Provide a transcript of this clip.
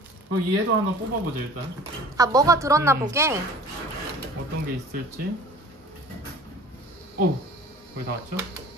그럼 얘도 하나 뽑아보자 일단. 아, 뭐가 들었나 보게? 어떤 게 있을지. 오! 거의 다 왔죠?